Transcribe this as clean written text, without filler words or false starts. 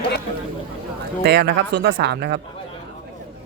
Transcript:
แต้มนะครับ0-3นะครับ